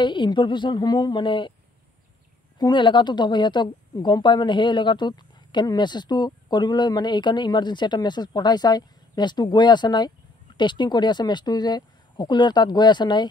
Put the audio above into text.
এই ইনফৰমেশ্যনসমূহ মানে কোন এলেকাটোত হ'ব সিহঁতক গম পাই, মানে সেই এলেকাটোত মেছেজটো কৰিবলৈ মানে এইকাৰণে ইমাৰ্জেঞ্চি এটা মেছেজ পঠাই চাই মেছেজটো গৈ আছে নাই, টেষ্টিং কৰি আছে মেছেজটো যে সকলোৰে তাত গৈ আছে নাই।